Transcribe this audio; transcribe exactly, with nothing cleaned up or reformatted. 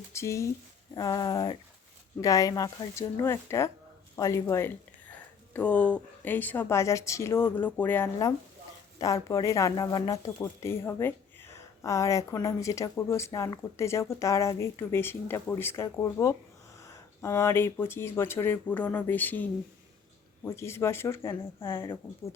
সবজি আর গায়ে মাখার জন্য একটা অলিভ অয়েল। তো এই সব বাজার ছিল, ওগুলো করে আনলাম। তারপরে রান্না বান্না তো করতেই হবে। আর এখন আমি যেটা করব, স্নান করতে যাব, তার আগে একটু বেসিনটা পরিষ্কার করব। আমার এই পঁচিশ বছরের পুরনো বেসিন, পঁচিশ বছর কেন, হ্যাঁ এরকম পঁচিশ।